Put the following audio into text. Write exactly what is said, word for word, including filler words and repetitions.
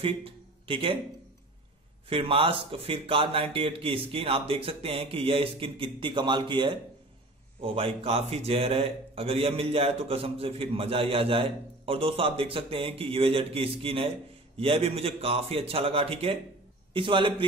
Fit, ठीक है, फिर मास्क, फिर कार अट्ठानवे की स्किन। आप देख सकते हैं कि यह स्किन कितनी कमाल की है। ओ भाई काफी जहर है, अगर यह मिल जाए तो कसम से फिर मजा ही आ जाए। और दोस्तों आप देख सकते हैं कि यूएजेड की स्किन है, यह भी मुझे काफी अच्छा लगा, ठीक है। इस वाले।